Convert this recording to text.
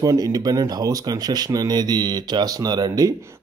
One independent house construction అనేది చేస్తున్నారండి.